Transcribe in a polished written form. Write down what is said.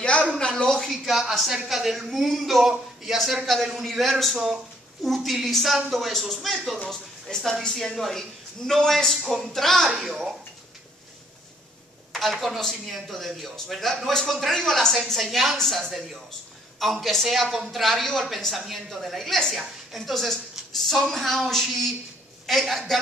Una lógica acerca del mundo y acerca del universo utilizando esos métodos, está diciendo ahí, no es contrario al conocimiento de Dios, ¿verdad? No es contrario a las enseñanzas de Dios, aunque sea contrario al pensamiento de la iglesia. Entonces, somehow she, de